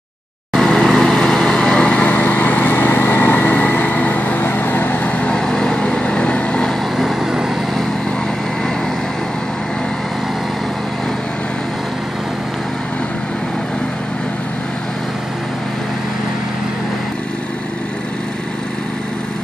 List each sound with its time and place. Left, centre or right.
0.6 s vehicle: centre
2.0 s lawn mower: left
2.7 s vehicle: left
5.3 s vehicle: centre
7.0 s vehicle: centre